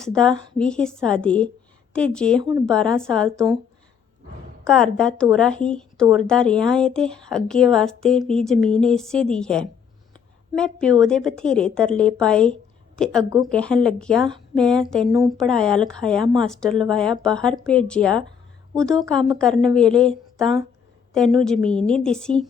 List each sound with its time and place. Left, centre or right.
0.0 s speech: centre
2.4 s speech: centre
2.6 s speech: centre
4.6 s speech: centre
15.0 s speech: centre
15.4 s speech: centre